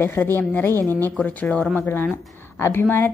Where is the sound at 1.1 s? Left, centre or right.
Centre.